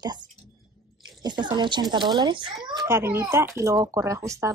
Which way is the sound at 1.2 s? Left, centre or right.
Centre.